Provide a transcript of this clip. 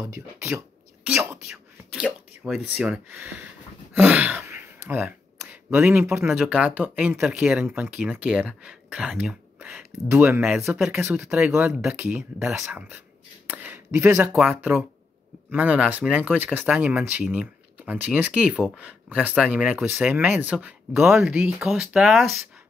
Odio, ti odio, ti odio, ti odio. Maledizione. Vabbè. Gollini in porta non ha giocato, entra chi era in panchina, chi era? Cragno. 2,5 perché ha subito 3 gol da chi? Dalla Samp. Difesa 4, Manolas, Milenkovic, Castagni e Mancini. Mancini è schifo, Castagni, Milenkovic 6,5. Gol di Costas.